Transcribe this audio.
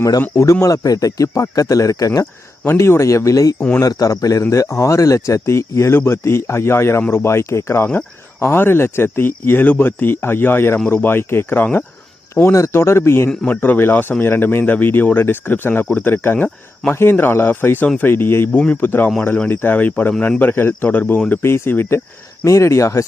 இடம் உடுமலைப்பேட்டைக்கு பக்கத்தில் இருக்குங்க. வண்டியுடைய விலை ஓனர் தரப்பிலிருந்து 6,75,000 ரூபாய் கேட்குறாங்க. 6,75,000 ரூபாய் கேட்குறாங்க. ஓனர் தொடர்பு எண் மற்றும் விலாசம் இரண்டுமே இந்த வீடியோவோட டிஸ்கிரிப்ஷனில் கொடுத்துருக்காங்க. மகேந்திராவில் 575 DI Bhoomiputra model வண்டி தேவைப்படும் நண்பர்கள் தொடர்பு கொண்டு பேசிவிட்டு நேரடியாக.